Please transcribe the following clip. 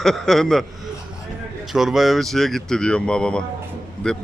Çorba evi şeye gitti diyorum babama.